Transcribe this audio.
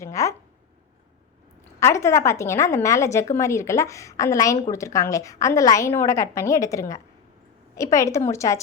அடுத்ததாக பார்த்தீங்கன்னா அந்த மேலே ஜக்கு மாதிரி இருக்குல்ல, அந்த லைன் கொடுத்துருக்காங்களே, அந்த லைனோட கட் பண்ணி எடுத்துருங்க. இப்போ எடுத்து முடிச்சாச்சு.